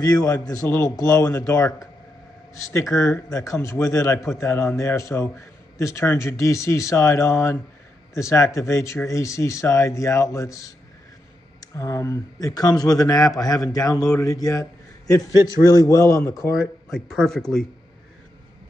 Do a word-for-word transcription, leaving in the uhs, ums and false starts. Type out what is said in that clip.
View, I, there's a little glow in the dark sticker that comes with it. I put that on there. So this turns your D C side on. This activates your A C side, the outlets. Um, it comes with an app. I haven't downloaded it yet. It fits really well on the cart, like perfectly.